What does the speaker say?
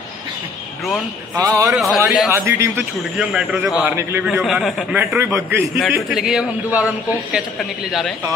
Drone. हाँ, और हमारी आधी टीम तो छूट गई, हम मेट्रो से बाहर निकले वीडियो बनाने, मेट्रो ही भग गई। मेट्रो चली गई। अब हम दोबारा उनको कैचअप करने के लिए जा रहे हैं।